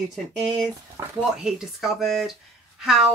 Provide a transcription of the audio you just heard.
Newton is, what he discovered, how